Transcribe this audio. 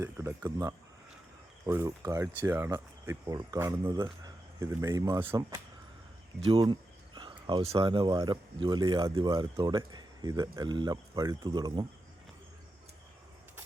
കിടക്കുന്ന ഒരു കാഴ്ചയാണ് ഇപ്പോൾ കാണുന്നത്. ഇത് മെയ് മാസം, ജൂൺ അവസാന വാരം, ജൂലൈ ആദ്യ വാരത്തോടെ ഇത് എല്ലാം പഴുത്തു തുടങ്ങും.